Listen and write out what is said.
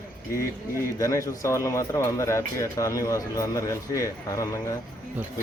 ఈ గణేష్ ఉత్సవాల్లో మాత్రం అందరు హ్యాపీగా కాలనీ వాసులు అందరు కలిసి ఆనందంగా.